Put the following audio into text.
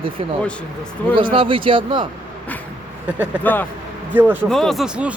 До финала. Очень достойно. Ну, должна выйти одна. Да. Но Дело, что в том. заслуженно.